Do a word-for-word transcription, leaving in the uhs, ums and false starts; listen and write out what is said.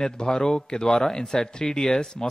भारो के द्वारा INSAT three D S.